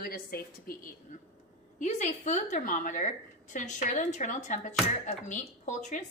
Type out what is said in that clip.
Food is safe to be eaten. Use a food thermometer to ensure the internal temperature of meat, poultry, and